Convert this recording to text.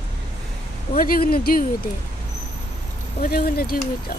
What are you gonna do with it? What are you gonna do with